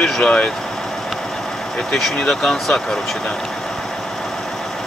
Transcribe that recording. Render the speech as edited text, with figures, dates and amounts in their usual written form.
Приезжает. Это еще не до конца, короче, да.